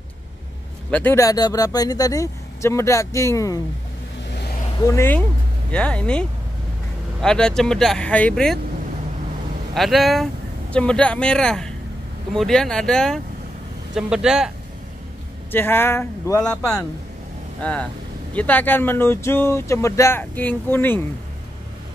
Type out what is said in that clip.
Berarti udah ada berapa ini tadi? Cempedak King kuning ya, ini ada cempedak hybrid, ada cempedak merah, kemudian ada cempedak CH28. Nah, kita akan menuju cempedak King kuning.